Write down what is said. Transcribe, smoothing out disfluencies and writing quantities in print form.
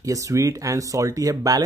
ये sweet and salty है, balance.